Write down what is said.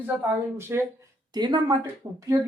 આવેલું છે તેના માટે ઉપયોગી.